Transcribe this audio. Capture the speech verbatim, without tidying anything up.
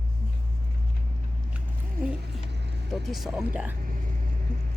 นี่ ตัวที่สองจ้ะ